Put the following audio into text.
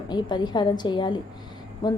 ఈ పరిహారం చేయాలి.